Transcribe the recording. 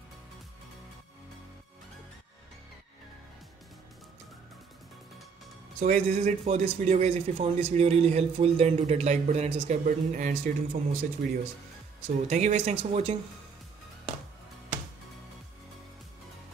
So guys, this is it for this video guys. If you found this video really helpful, then do that like button and subscribe button and stay tuned for more such videos. So thank you guys, thanks for watching.